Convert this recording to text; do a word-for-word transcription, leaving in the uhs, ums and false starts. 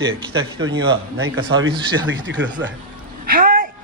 で来た人には何かサービスしてあげてください。はい。